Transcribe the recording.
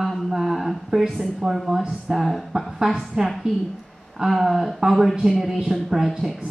First and foremost, fast-tracking power generation projects.